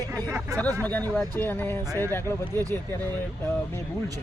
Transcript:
સરસ મજાની વાત છે અને સહેજ આગળ વધીએ છીએ ત્યારે બે બુલ છે.